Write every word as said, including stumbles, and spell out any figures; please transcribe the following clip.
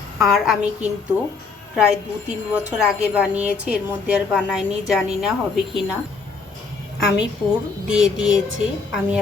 আর আমি কিন্তু প্রায় দু তিন বছর আগে বানিয়েছি, এর মধ্যে আর বানাইনি, জানি না হবে কি না। আমি পুর দিয়ে দিয়েছি। আমি।